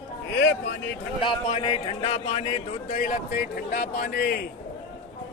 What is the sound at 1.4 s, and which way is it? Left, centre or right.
A man's voice, left.